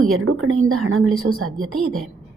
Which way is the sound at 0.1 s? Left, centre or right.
Right.